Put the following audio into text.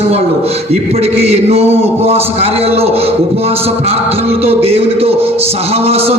వాళ్ళు ఇప్పటికీ ఎన్నో ఉపవాస కార్యాల్లో, ఉపవాస ప్రార్థనలతో దేవునితో సహవాసం.